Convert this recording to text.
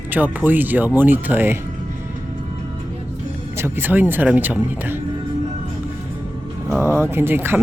저 보이죠? 모니터에 저기 서 있는 사람이 접니다. 굉장히.